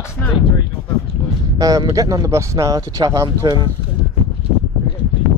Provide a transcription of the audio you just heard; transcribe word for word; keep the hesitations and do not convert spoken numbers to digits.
Um, we're getting on the bus now to Chathampton.